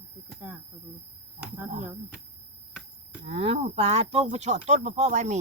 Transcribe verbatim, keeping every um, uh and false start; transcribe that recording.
ตุ๊กตาคอยดู เอาเดียวนี่ อ้าวปลาต้มไปชอดต้นมาพ่อไว้เม